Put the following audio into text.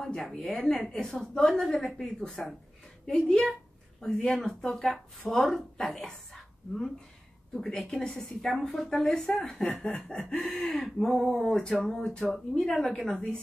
Ya vienen esos dones del Espíritu Santo. Y hoy día nos toca fortaleza. ¿Tú crees que necesitamos fortaleza? Mucho, mucho. Y mira lo que nos dice.